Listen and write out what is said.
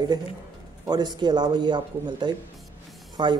है और इसके अलावा ये आपको मिलता है 5।